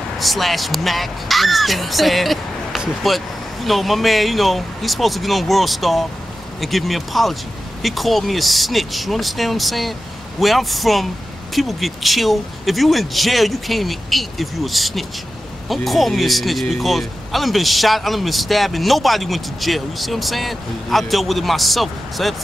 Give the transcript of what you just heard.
Slash Mac, you understand what I'm saying? But, you know, my man, you know, he's supposed to get on World Star and give me an apology. He called me a snitch, you understand what I'm saying? Where I'm from, people get killed. If you in jail, you can't even eat if you a snitch. Don't call me a snitch because I done been shot, I done been stabbed, and nobody went to jail. You see what I'm saying? I dealt with it myself. So that